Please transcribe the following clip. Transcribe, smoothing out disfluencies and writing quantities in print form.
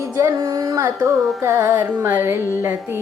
జన్మతో కర్మలెల్ల.